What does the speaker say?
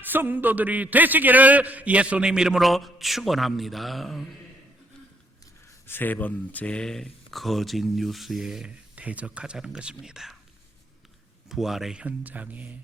성도들이 되시기를 예수님 이름으로 축원합니다. 세 번째, 거짓 뉴스에 대적하자는 것입니다. 부활의 현장에.